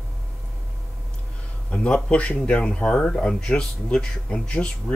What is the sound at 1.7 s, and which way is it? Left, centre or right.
Speech, centre.